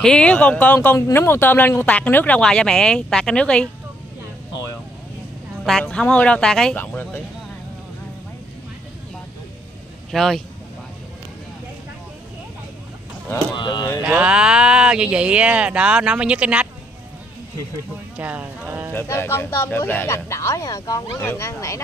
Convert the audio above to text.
Hiếu con núm con tôm lên, con tạt cái nước ra ngoài cho mẹ, tạt cái nước đi. Hôi không? Tạt không hôi đâu, tạt đi. Rộng lên tí. Rồi. Đó, như vậy đó, nó mới nhức cái nách. Trời ơi. Con tôm của Hiếu gạch đỏ nha, con của mình ăn nãy.